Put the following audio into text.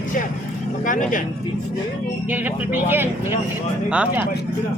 Magkano dyan? Yan sa probinsya. Ha?